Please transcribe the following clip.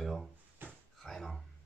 Euer Rainer.